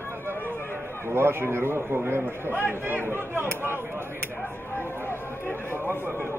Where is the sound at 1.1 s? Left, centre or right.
Right.